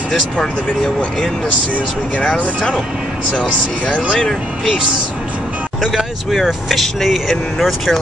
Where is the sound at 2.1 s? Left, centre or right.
Left.